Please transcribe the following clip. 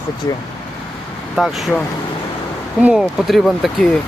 Хотів. Так що, кому потрібен такий